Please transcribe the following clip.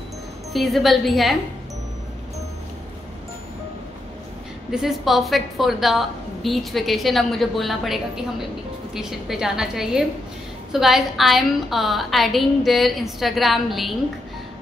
Feasible भी है। This is perfect for the beach vacation. अब मुझे बोलना पड़ेगा कि हमें बीच वेकेशन पे जाना चाहिए। So guys, I am adding their Instagram link.